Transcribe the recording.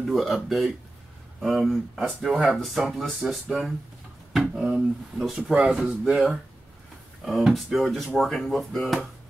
Do an update. I still have the sumpless system. No surprises there. Still just working with the